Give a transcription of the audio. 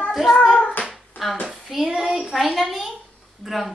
Toasted and finally ground.